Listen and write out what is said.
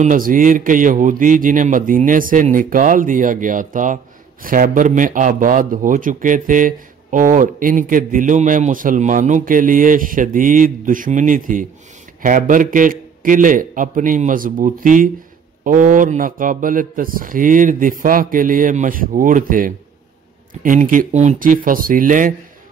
नज़ीर के यहूदी जिन्हें मदीने से निकाल दिया गया था, खैबर में आबाद हो चुके थे और इनके दिलों में मुसलमानों के लिए शदीद दुश्मनी थी। खैबर के किले अपनी मजबूती और नाकाबिल तस्खीर दिफा के लिए मशहूर थे। इनकी ऊंची फसीलें।